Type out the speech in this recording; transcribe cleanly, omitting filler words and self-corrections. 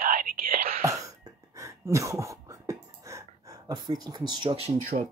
Died again. No. A freaking construction truck.